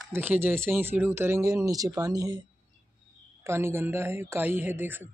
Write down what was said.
देखिए जैसे ही सीढ़ी उतरेंगे नीचे पानी है, पानी गंदा है, काई है, देख सकते।